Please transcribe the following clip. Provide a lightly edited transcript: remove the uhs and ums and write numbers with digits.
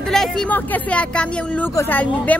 Le decimos que sea cambie un look, o sea, vemos.